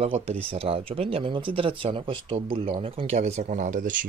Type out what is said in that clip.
La coppia di serraggio. Prendiamo in considerazione questo bullone con chiave esagonale da